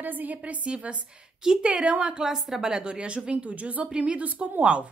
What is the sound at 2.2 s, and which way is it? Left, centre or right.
A woman's voice, centre.